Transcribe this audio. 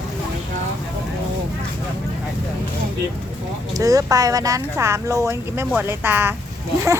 ซื้อไปวันนั้น3 โลยังกินไม่หมดเลยตา